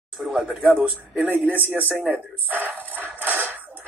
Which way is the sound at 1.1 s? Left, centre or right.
Right.